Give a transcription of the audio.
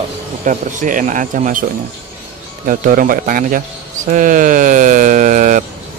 Udah bersih, enak aja masuknya. Tinggal dorong pakai tangan aja. Set.